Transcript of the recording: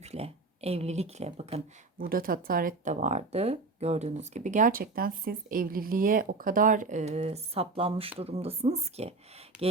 Evlilikle bakın burada tataret de vardı gördüğünüz gibi. Gerçekten siz evliliğe o kadar saplanmış durumdasınız ki.